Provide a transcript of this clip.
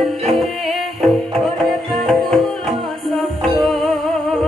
Urip kula sangka.